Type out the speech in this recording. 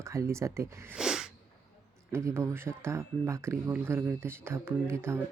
खाल्ली जाते. इथे बघू शकता आपण भाकरी गोल गरगरीत अशी थापून घेत आहोत.